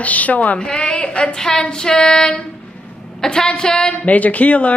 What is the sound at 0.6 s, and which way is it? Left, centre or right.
A woman's voice, centre.